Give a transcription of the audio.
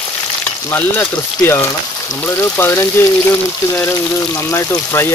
നല്ല ക്രിസ്പി ആകണം. നമ്മളൊരു 15-20 മിനിറ്റ് നേരം ഇത് നന്നായിട്ട് ഫ്രൈ.